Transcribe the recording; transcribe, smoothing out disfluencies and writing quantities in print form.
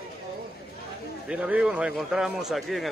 Bien amigos, nos encontramos aquí en el